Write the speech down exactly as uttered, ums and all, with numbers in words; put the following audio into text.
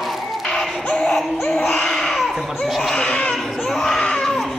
Se împărtășește Domnul Dumnezeu.